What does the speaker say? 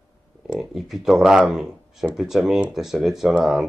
i pittogrammi semplicemente selezionando.